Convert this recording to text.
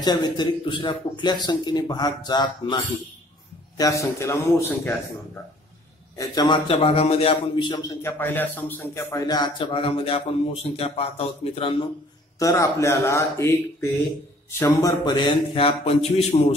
याच्या व्यतिरिक्त दुसऱ्या कुठल्याच संख्येने भाग जात नाही, त्या संख्येला मूळ संख्या असे म्हणतात. याच्या मागच्या भागामध्ये आपण विषम संख्या पाहिल्या, समसंख्या पाहिल्या. आजच्या भागामध्ये आपण मूळ संख्या पाहत आहोत मित्रांनो. तर आपल्याला 1 ते 100 पर्यंत ह्या 25 मूळ